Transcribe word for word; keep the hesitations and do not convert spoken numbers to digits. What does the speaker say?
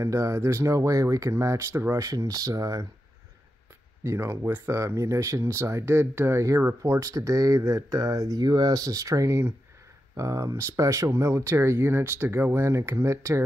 And uh, there's no way we can match the Russians, uh, you know, with uh, munitions. I did uh, hear reports today that uh, the U S is training um, special military units to go in and commit terror.